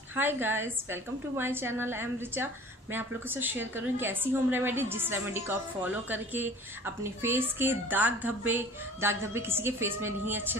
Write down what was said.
Hi guys, welcome to my channel. I am Richa. मैं आप लोगों से शेयर करूँ कि ऐसी होम रेमेडी जिस रेमेडी को आप फॉलो करके अपने फेस के दाग धब्बे किसी के फेस में नहीं अच्छे।